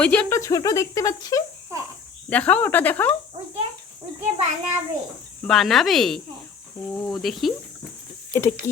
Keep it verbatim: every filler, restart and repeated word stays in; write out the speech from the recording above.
ওই যে একটা ছোট দেখতে পাচ্ছি, হ্যাঁ। দেখাও, ওটা দেখাও। ওইটা ওইটা বানাবে। বানাবে? ও দেখি এটা কি।